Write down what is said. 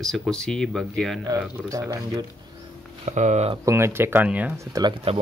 Eksekusi bagian kerusakan. Kita lanjut pengecekannya setelah kita.